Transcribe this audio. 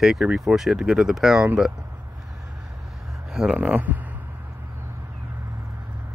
Take her before she had to go to the pound, but I don't know.